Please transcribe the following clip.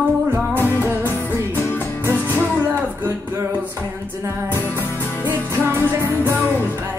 Longer free. 'Cause true love, good girls can't deny. It comes and goes like.